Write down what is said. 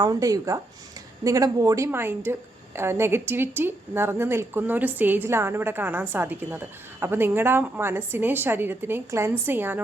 ചെയ്യുക. നിങ്ങളുടെ body, mind negativity നിറഞ്ഞു നിൽക്കുന്ന ഒരു സ്റ്റേജിലാണ് ഇവിടെ കാണാൻ സാധിക്കുന്നത്. അപ്പോൾ നിങ്ങളുടെ മനസ്സിനെയും ശരീരത്തിനെയും ക്ലെൻസ് ചെയ്യാനുള്ള.